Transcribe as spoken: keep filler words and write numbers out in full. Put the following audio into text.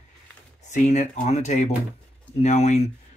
Seeing it on the table, knowing